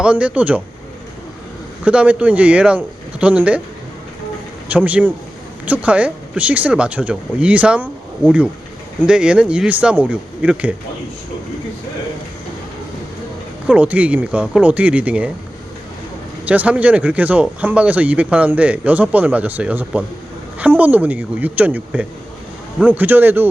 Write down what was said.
나갔는데 또 져. 그 다음에 또 이제 얘랑 붙었는데 점심 투카에 또 6를 맞춰줘. 2, 3, 5, 6. 근데 얘는 1, 3, 5, 6 이렇게. 그걸 어떻게 이깁니까? 그걸 어떻게 리딩해? 제가 3일 전에 그렇게 해서 한 방에서 200판 하는데 6번을 맞았어요. 6번. 한 번도 못 이기고 6전 6패. 물론 그전에도.